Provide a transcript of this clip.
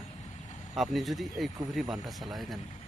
আপনি যদি এই কুফরি বানটা চালাই দেন।